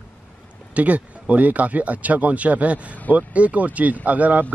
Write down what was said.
ठीक है। और ये काफ़ी अच्छा कॉन्सेप्ट है। और एक और चीज़, अगर आप